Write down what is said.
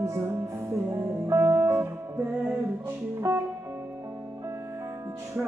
Unfair, you can't bear it, you try.